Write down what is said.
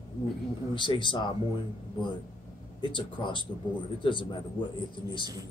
We say Samoan, but it's across the board. It doesn't matter what ethnicity.